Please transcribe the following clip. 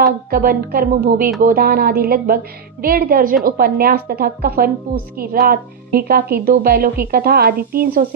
गबन, कर्मभूमि, गोदान आदि लगभग 1.5 दर्जन उपन्यास तथा कफन, पूस की रात, भीका की दो बैलों की कथा आदि 300 से